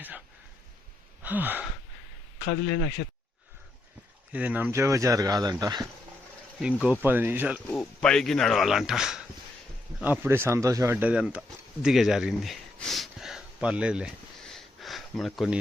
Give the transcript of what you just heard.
కదిలే నక్షత్రం. ఇది నమ్చే బజార్ కాదంట, ఇంకో 10 నిమిషాలు పైకి నడవాలంట. అప్పుడే సంతోషపడ్డది, అంత దిగజారింది. పర్లేదులే, మనకు కొన్ని.